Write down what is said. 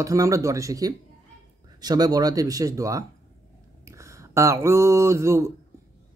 প্রথমে আমরা দোয়াটা শিখি। সবাই বড় হাতে বিশেষ দোয়া। আউযু।